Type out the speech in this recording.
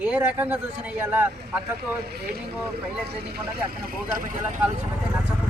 ఏ రకంగా చూసినా ఇవాళ పక్కకు training, pilot training ఉన్నది, అక్కడ భూగర్భ జల కాలుష్యం అయితే నర్సాపూర్.